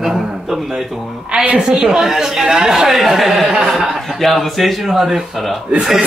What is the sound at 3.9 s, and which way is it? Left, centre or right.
Speech, centre.